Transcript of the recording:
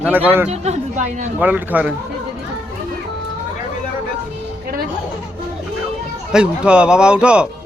নাহলে গড়ে লুট খাওয়ারে। এই উঠো বাবা, উঠো।